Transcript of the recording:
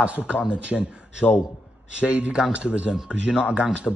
I took it on the chin. So, save your gangsterism, because you're not a gangster.